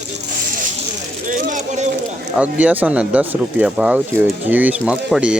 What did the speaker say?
1110 રૂપિયા ભાવ થયો. G20 મગફળી.